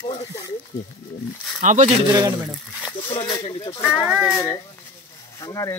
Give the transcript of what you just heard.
Opposite తిరగండి madam. చెప్పులు వదిలేసండి, చెప్పులు. కంగారు.